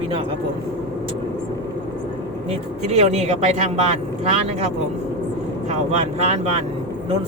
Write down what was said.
พี่น้องครับผม นี่ที่เลี้ยวนี่ก็ไปทางบ้านพรานนะครับผม เข้าบ้านพรานบ้านโนน